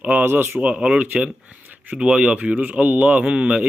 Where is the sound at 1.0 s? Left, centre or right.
Right.